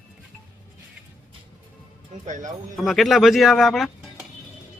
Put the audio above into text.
આમાં કેટલા ભજીયા આવે આપણે?